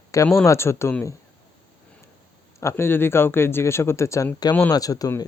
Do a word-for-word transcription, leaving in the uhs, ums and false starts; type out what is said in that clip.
কেমন আছো তুমি? আপনি যদি কাউকে জিজ্ঞাসা করতে চান কেমন আছো তুমি।